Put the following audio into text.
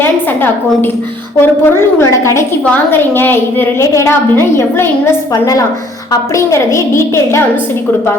And accounting. ஒரு பொருள் உங்களோட கடைக்கு வாங்குறீங்க இது ரிலேட்டடாக அப்படின்னா எவ்வளோ இன்வெஸ்ட் பண்ணலாம் அப்படிங்கிறதே டீட்டெயில்டாக வந்து சொல்லி கொடுப்பாங்க.